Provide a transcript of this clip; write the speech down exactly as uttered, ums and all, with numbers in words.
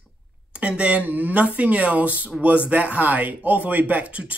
And then nothing else was that high all the way back to